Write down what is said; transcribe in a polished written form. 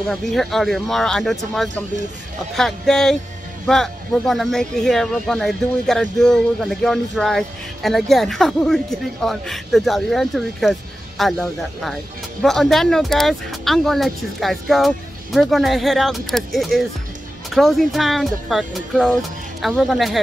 We're gonna be here early tomorrow. I know tomorrow's gonna be a packed day, but we're gonna make it here. We're gonna do what we gotta do. We're gonna get on these rides. And again, I will be getting on the Jolly Rancher because I love that ride. But on that note, guys, I'm gonna let you guys go. We're gonna head out because it is closing time. The park is closed, and we're gonna head.